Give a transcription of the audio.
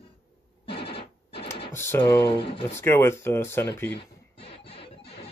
So let's go with Centipede.